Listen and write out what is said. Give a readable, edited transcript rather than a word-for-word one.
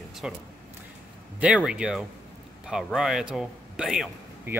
Hold on. There we go. Parietal. Bam! We